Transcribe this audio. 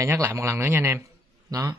Nhắc lại một lần nữa nha anh em. Đó.